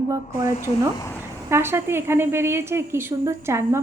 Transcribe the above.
Walk করার জন্য। তার সাথে এখানে বেরিয়েছে কি সুন্দর চাঁদমা।